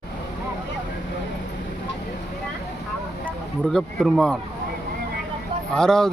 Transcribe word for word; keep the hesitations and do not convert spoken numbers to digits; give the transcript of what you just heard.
முருகப்பெருமான் ஆறாவது.